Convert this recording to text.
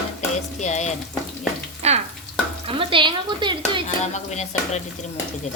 Tasty ആയേനെ. ആ, അമ്മ തേങ്ങ കൊത്ത് എടുത്ത് വെച്ച്. അത് നമുക്ക് പിന്നെ സെപ്പറേറ്റ് ഇച്ചിരി മൂപ്പിച്ചിടാം.